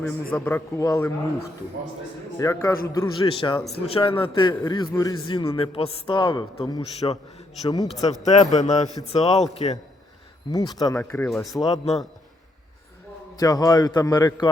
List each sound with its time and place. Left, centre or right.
0.0 s a man's voice: centre
2.4 s a man's voice: centre
8.2 s a man's voice: left
9.0 s a man's voice: centre
11.6 s a man's voice: left
13.3 s a man's voice: centre